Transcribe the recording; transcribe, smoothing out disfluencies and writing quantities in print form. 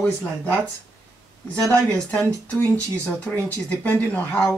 Always like that. It's either you extend 2 inches or 3 inches depending on how.